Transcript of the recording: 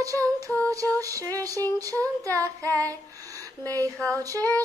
征途就是星辰大海，美好之。